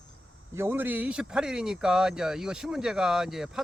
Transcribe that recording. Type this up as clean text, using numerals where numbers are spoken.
이제 오늘이 28일이니까 이제 이거 심은 지가 이제 파.